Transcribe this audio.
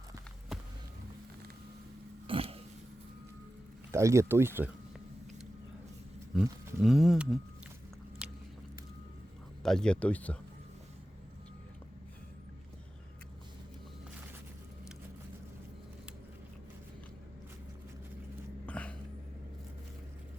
딸기가 또 있어요. 응? 딸기가 또 있어.